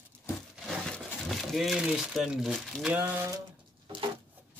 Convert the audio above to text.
Oke, ini standbooknya.